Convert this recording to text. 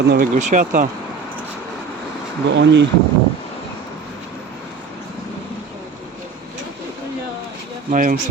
Nowego Świata, bo oni mają.